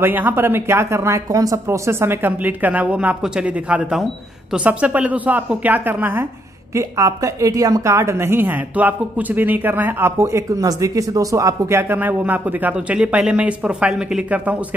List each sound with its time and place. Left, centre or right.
0.0 s speech: right
1.9 s a man's voice: right; by 3.8 s centre
3.9 s speech: centre
4.6 s a man's voice: centre
6.7 s a woman's voice: right
12.0 s a man's voice: right